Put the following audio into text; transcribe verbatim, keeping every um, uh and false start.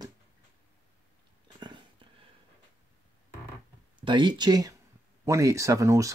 Daiichi one eight seven oh.